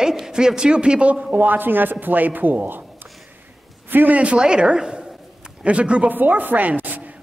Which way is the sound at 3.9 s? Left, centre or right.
Right.